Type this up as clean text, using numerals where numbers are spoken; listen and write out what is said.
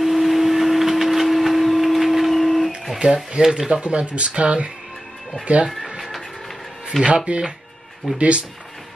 Okay, here's the document we scan. Okay, if you're happy with this.